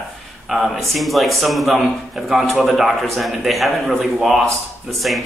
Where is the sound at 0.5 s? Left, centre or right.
Centre.